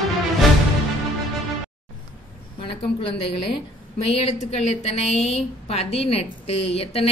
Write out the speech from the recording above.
வணக்கம் குழந்தைகளே. மெய்யெழுத்துக்கள் எத்தனை? 18. எத்தனை?